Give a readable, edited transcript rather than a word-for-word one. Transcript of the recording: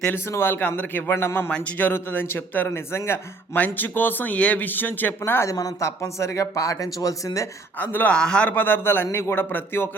తెలిసిన వాళ్ళకి అందరికి ఇవ్వండి అమ్మా, మంచి జరుగుతుందని చెప్తారు. నిజంగా మంచి కోసం ఏ విషయం చెప్పినా అది మనం తప్పనిసరిగా పాటించవలసిందే. అందులో ఆహార పదార్థాలు అన్నీ కూడా ప్రతి ఒక్కరు.